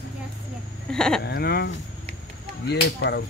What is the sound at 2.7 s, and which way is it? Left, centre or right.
Speech, left.